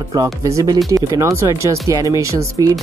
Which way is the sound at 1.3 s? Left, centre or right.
Right.